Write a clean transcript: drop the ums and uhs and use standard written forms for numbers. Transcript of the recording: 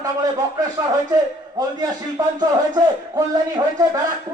আমলে বক্রেশ্বর হয়েছে, হলদিয়া শিল্পাঞ্চল হয়েছে, কল্যাণী হয়েছে, ব্যারাকপুর।